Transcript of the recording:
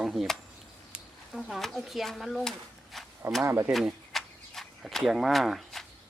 องหีบ เอาหอมเอาเคียงมาลง เอามาประเทศนี้เอาเคียงมา